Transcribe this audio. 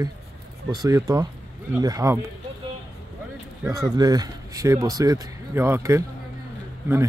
بسيطة، اللي حاب ياخذ له شيء بسيط ياكل من.